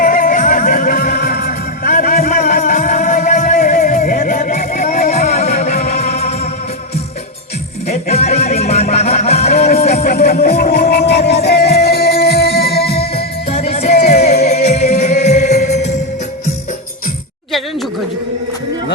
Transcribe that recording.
તારી માતા તારું સપનું પૂરું કરશે, કરશે. શું કરજો?